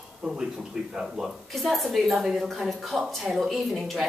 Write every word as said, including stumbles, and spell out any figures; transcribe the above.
totally complete that look. Because that's a really lovely little kind of cocktail or evening dress.